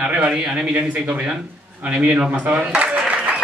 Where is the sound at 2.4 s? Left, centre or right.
Right.